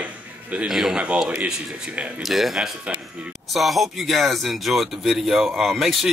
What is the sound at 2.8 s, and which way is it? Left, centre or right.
Music, right.